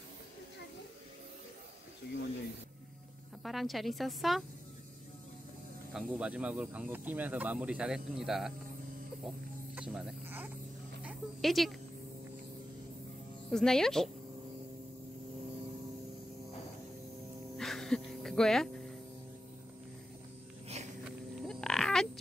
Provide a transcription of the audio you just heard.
저기 먼저 인사. 아빠랑 잘 있었어? 방구 마지막으로 방구 끼면서 마무리 잘했습니다. 어? 심하네. 에직. узнаешь? 어? 그거야? 아,